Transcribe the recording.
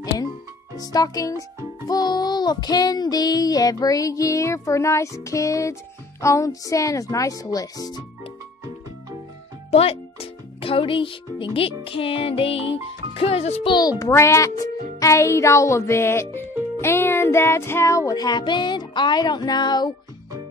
And stockings full of candy every year for nice kids on Santa's nice list. But Cody didn't get candy 'cause a spoiled brat ate all of it. And that's how it happened. I don't know.